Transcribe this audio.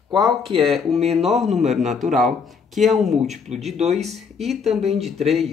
Qual que é o menor número natural que é um múltiplo de 2 e também de 3?